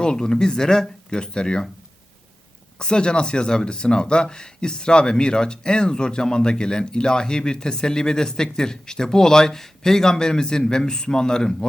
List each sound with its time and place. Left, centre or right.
0.0 s speech: centre
2.7 s speech: left